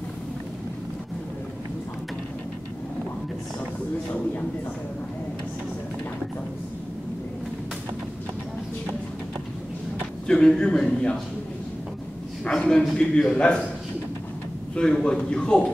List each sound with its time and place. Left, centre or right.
10.2 s a man's voice: centre
12.4 s a man's voice: centre
14.8 s a man's voice: left